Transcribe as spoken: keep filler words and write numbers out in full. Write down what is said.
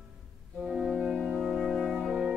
(no speech)